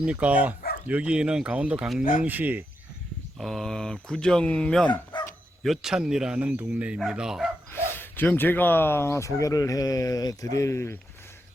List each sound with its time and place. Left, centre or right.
0.0 s speech: centre
3.3 s speech: centre
5.1 s bow-wow: left
5.6 s speech: centre
7.7 s speech: left